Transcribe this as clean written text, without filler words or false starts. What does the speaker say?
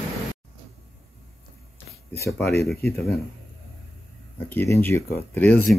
Esse aparelho aqui, tá vendo? Aqui ele indica, ó, 13